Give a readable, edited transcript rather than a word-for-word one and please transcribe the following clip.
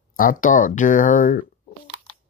I thought Jerry Hurd.